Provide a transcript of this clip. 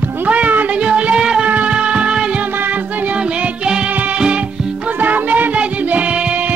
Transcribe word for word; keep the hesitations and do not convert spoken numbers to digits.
Ngoyaan ñu leero ñu man suñu métier Musa Mbenda Jimbe.